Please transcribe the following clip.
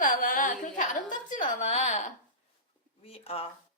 않아. 그렇게 아름답진 않아. We are.